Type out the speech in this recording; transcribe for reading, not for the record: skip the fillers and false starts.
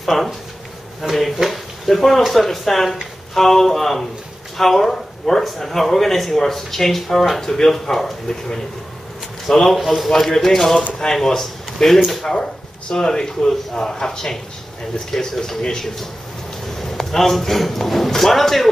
Fun and meaningful. The point was to understand how power works and how organizing works to change power and to build power in the community. So what you're doing a lot of the time was building the power so that we could have change. In this case, it was in Unity Fund. One of the